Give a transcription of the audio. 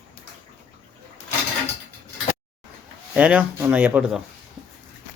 ഏനോ നെയ്യപ്പം എടുത്തോ.